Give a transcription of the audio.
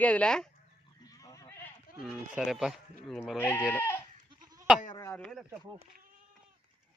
ఇదిలే. సరేపా, ఇంక మనం ఏం చేయలేం. 26,000 చెప్పు.